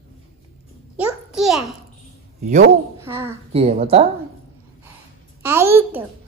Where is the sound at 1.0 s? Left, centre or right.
Centre.